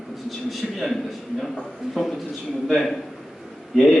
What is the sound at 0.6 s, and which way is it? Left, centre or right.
Speech, centre.